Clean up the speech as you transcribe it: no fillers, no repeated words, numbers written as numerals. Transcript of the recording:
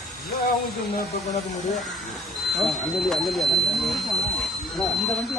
அவங்களுக்கு முடியும். அந்த வண்டி.